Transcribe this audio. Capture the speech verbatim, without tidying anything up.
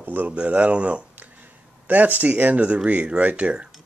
A little bit, I don't know. That's the end of the reed right there.